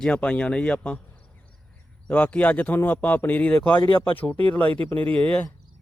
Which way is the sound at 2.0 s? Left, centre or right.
Left.